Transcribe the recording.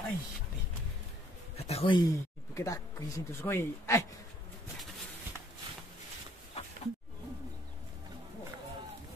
Ai, ata hoi, puke daku sintus hoi. Ai.